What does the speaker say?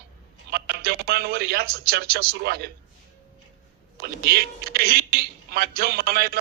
माध्यमांवर याच चर्चा सुरू आहेत, पण एकही माध्यम म्हणायला.